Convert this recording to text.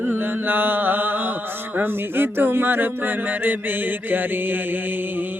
আমি তোমার প্রেমের ভিখারি।